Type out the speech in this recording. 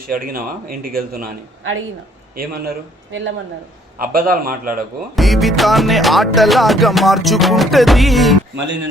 అడిగినావా ఇంటికి వెళ్తున్నా అని? అడిగిన. ఏమన్నారు? వెళ్ళమన్నారు. అబద్ధాలు మాట్లాడకు. జీవితాన్ని ఆటలాగా మార్చుకుంటది. మళ్ళీ నేను.